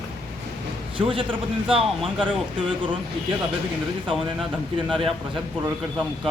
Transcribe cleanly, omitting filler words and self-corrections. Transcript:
शिवछत्रपतींचा अवमानकारक वक्तव्य करून इतिहास अभ्यासक इंद्रजित सावंत यांना धमकी देणाऱ्या प्रशांत परुळकरचा मुक्काम.